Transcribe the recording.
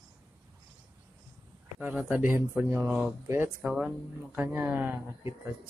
Karena tadi handphonenya lowbat kawan, makanya kita.